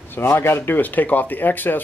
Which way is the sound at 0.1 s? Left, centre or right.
Left.